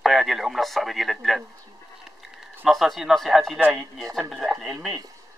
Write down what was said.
الضياع ديال العملة الصعبة ديال البلاد. نصيحتي له يهتم بالبحث العلمي.